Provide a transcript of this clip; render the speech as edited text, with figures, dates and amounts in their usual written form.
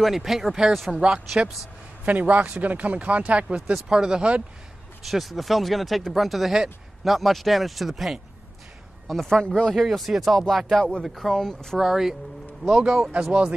Any paint repairs from rock chips. If any rocks are going to come in contact with this part of the hood, it's just the film's going to take the brunt of the hit, not much damage to the paint. On the front grille here, you'll see it's all blacked out with a chrome Ferrari logo as well as the